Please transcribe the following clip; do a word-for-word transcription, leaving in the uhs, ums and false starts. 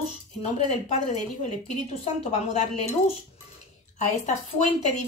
En nombre del Padre, del Hijo y del Espíritu Santo, vamos a darle luz a esta fuente divina.